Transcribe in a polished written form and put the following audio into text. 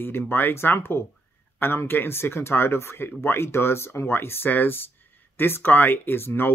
Leading by example. And I'm getting sick and tired of what he does and what he says. This guy is no